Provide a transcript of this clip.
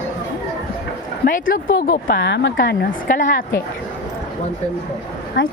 May itlog pugo pa. Magkano? Kalahati. 110 po. Ay,